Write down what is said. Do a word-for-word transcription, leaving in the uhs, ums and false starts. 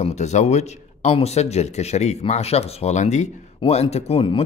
متزوج أو مسجل كشريك مع شخص هولندي، وأن تكون.